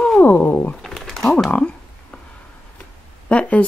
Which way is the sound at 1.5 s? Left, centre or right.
Left.